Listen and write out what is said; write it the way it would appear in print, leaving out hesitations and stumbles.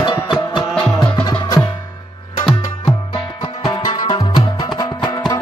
Wow.